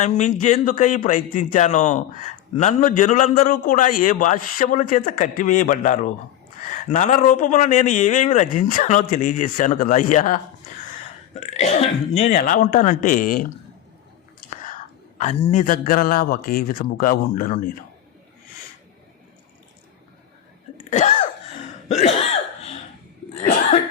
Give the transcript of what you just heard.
నమ్మించేందుకై ప్రయత్నించానో, నన్ను జనులందరూ కూడా ఏ భాష్యముల చేత కట్టివేయబడ్డారు, నల రూపమున నేను ఏవేమి రచించానో తెలియజేశాను కదా అయ్యా. నేను ఎలా ఉంటానంటే అన్ని దగ్గరలా ఒకే విధముగా ఉండను నేను.